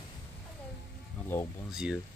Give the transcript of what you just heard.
Hello, bonjour.